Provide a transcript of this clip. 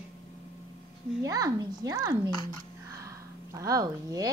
Yummy, yummy. Oh, yeah.